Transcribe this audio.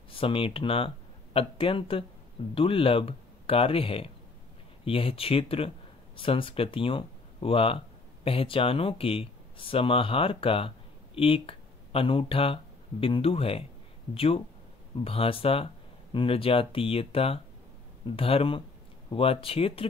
समेटना अत्यंत दुर्लभ कार्य है। यह क्षेत्र संस्कृतियों व पहचानों के समाहार का एक अनूठा बिंदु है, जो भाषा, नृजातीयता, धर्म व क्षेत्र।